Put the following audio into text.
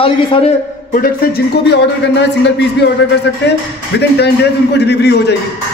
सारे के सारे प्रोडक्ट्स हैं, जिनको भी ऑर्डर करना है सिंगल पीस भी ऑर्डर कर सकते हैं, with in 10 days उनको डिलीवरी हो जाएगी।